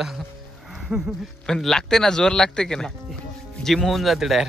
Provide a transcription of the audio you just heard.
पण लागते ना, जोर लागते की नाही? जिम होऊन जाते डायरेक्ट.